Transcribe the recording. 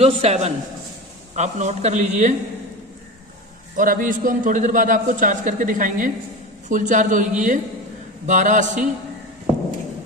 07 आप नोट कर लीजिए। और अभी इसको हम थोड़ी देर बाद आपको चार्ज करके दिखाएंगे। फुल चार्ज होगी ये 1280।